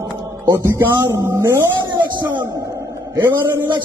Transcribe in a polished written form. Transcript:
অধিকার নেওয়ার ইলেকশন। এবারের ইলেকশন।